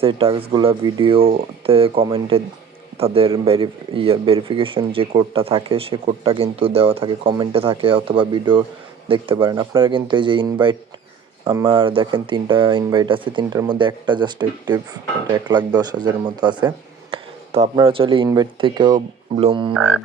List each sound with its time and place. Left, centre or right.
0.0 s speech: right
19.7 s music: centre